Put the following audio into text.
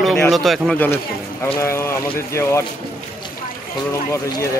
মূলত এখনো জলের তলায়। এখন আমাদের যে ওয়ার্ড 16 নম্বর ইয়ে।